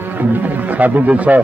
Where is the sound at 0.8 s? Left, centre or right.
Right.